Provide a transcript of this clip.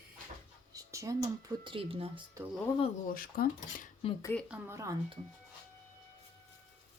Ще нам потрібна столова ложка муки амаранту.